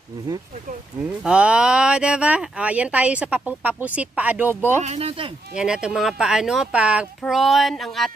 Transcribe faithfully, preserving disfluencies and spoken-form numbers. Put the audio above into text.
Mm-hmm. Mm-hmm. Oh, diba? Oh, yan tayo sa papu- papusit pa adobo. Yan na itong mga paano, pa prawn ang ating.